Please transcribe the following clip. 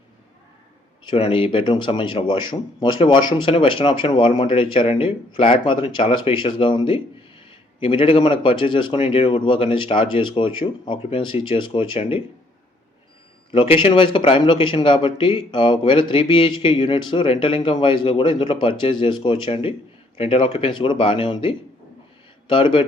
చూడండి, ఈ బెడ్రూమ్కి సంబంధించిన washroom. Mostly washrooms అనేవి western option wall mounted ఇచ్చారండి. ఫ్లాట్ మాత్రం చాలా స్పేషియస్గా ఉంది. ఇమీడియట్గా మనకు పర్చేస్ చేసుకుని interior wood work అనేది స్టార్ట్ చేసుకోవచ్చు, ఆక్యుపెన్సీ చేసుకోవచ్చు అండి. లొకేషన్ వైజ్గా ప్రైమ్ లొకేషన్ కాబట్టి ఒకవేళ 3 BHK units rental income వైజ్గా కూడా ఇందులో పర్చేస్ చేసుకోవచ్చు అండి. రెంటల్ ఆక్యుపెన్సీ కూడా బాగానే ఉంది. Third bed.